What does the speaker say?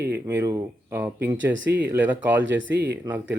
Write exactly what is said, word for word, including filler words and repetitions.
మీరు పింగ్ చేసి లేదా కాల్ చేసి నాకు.